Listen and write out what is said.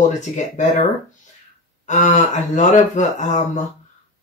Order to get better. A lot of